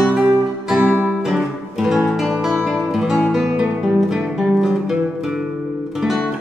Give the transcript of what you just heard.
(no speech)